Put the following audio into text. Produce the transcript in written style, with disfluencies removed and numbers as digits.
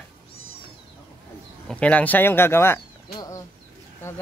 Okay lang, siya yung gagawa. Oo.